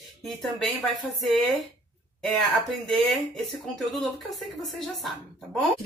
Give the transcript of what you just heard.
E também vai fazer aprender esse conteúdo novo que eu sei que vocês já sabem, tá bom?